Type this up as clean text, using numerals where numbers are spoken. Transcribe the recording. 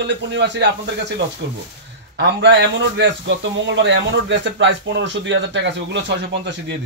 পূর্ণিমা শাড়ি আপনাদের কাছে লঞ্চ করবো। আমরা এমনও ড্রেস গত মঙ্গলবার এমনও ড্রেসের প্রাইস 1500 2000 টাকা আছে, ওগুলো 650 দিয়ে।